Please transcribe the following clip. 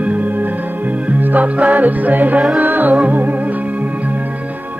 Stops by to say hello.